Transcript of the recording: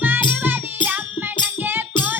பார்வதி அம்மன் அங்கே.